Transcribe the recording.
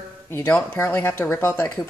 You don't apparently have to rip out that coupon.